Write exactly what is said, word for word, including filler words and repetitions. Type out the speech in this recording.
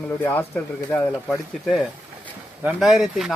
எங்களுடைய ஹாஸ்டல் இருக்குது. அதில் படிச்சுட்டு ரெண்டாயிரத்தி.